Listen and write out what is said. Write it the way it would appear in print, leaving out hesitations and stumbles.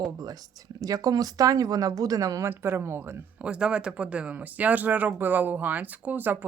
Область. В якому стані вона буде на момент перемовин? Ось давайте подивимось. Я вже робила Луганську, Запорізьку.